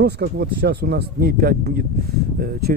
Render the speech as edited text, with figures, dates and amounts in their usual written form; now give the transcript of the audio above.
Как вот сейчас у нас дней 5 будет.